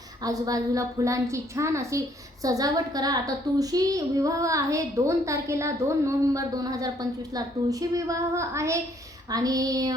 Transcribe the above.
आजूबाजूला फुलांची छान अशी सजावट करा. आता तुळशी विवाह आहे 2 तारखेला, 2 नोव्हेंबर 2025ला तुळशी विवाह आहे. आणि